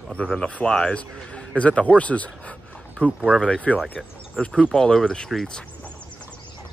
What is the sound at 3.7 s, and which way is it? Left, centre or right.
Speech, left.